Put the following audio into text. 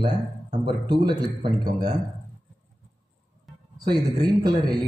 Number 2ல் click பண்ணிக்கோங்க. So இது க்ரீன் கலர் LED.